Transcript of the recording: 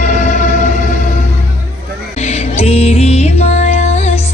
तेरी माया।